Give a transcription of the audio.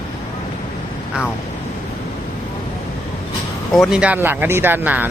อ้าว โอ้นี่ด้านหลังอันนี้ด้านหน้า